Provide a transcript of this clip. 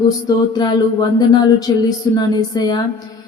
స్తోత్రాలు, వందనాలు చెల్లిస్తున్నాను యేసయ్య.